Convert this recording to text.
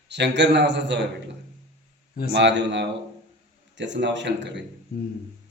शंकर नावाचा जवळ भेटला. महादेव नाव, त्याचं नाव शंकर आहे.